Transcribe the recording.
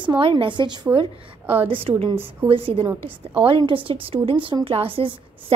Small message for the students who will see the notice. All interested students from classes